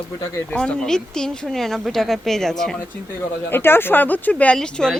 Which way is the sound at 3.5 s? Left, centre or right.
Left.